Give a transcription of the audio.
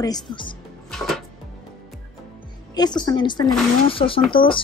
Estos. Estos también están hermosos, son todos